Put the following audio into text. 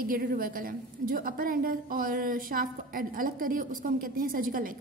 Greater tubercle है। जो अपर and और शाफ्ट को अलग करिए उसको हम कहते हैं सर्जिकल नेक।